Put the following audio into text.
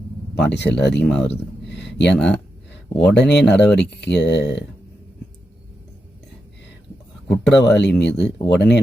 பாண்டிச்சேரியில் அதிகமாக வருது. ஏன்னா உடனே நடவடிக்கை, குற்றவாளி மீது உடனே.